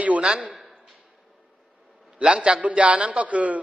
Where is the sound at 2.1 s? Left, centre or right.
Right.